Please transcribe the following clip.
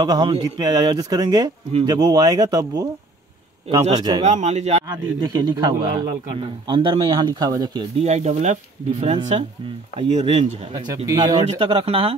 होगा, हम जितने एडजस्ट करेंगे, जब वो आएगा तब वो काम कर जाएगा। मान लीजिए यहाँ देखिए लिखा हुआ है अंदर में, यहाँ लिखा हुआ है देखिए DIFF difference है और ये रेंज है। अच्छा, इतना रेंज तक रखना है।